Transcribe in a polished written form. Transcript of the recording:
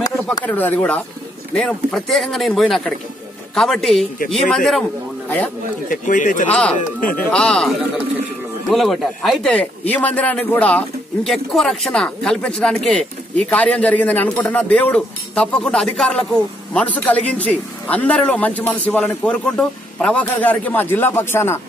పక్కనే ఉంటుంది. అది కూడా నేను ప్రత్యేకంగా పోయిన అక్కడికి. కాబట్టి ఈ మందిరం అయ్యా కూలగొట్టారు. అయితే ఈ మందిరానికి కూడా ఇంకెక్కువ రక్షణ కల్పించడానికే ఈ కార్యం జరిగిందని అనుకుంటున్నా. దేవుడు తప్పకుండా అధికారులకు మనసు కలిగించి అందరిలో మంచి మనసు ఇవ్వాలని కోరుకుంటూ ప్రభాకర్ గారికి మా జిల్లా పక్షాన.